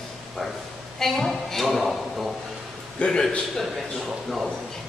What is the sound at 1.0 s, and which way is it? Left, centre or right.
A man's voice, centre.